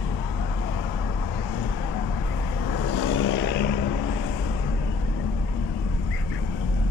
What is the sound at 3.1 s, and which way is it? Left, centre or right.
Vehicle, left.